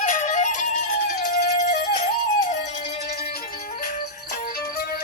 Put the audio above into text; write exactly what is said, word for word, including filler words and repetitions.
(no speech)